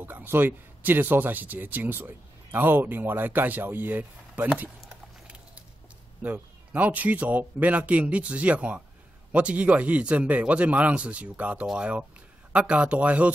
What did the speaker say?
仝，所以这个所在是一个精髓。然后另外来介绍伊的本体，然后曲轴免较紧，你仔细来看，我这支阁会去正买，我这马浪石是有加大的哦，啊加大的好。